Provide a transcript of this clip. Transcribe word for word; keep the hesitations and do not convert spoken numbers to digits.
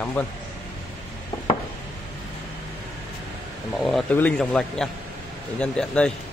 Cắm vân. Mẫu tứ linh dòng lệch nha. Thì nhân tiện đây.